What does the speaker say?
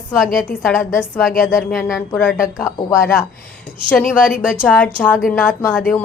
વાગ્યાથી 10:30 વાગ્યા દરમિયાન નાનપુરા, ઢક્કા, ઓવારા, શનિવારી બજાર, જાગનાથ મહાદેવ.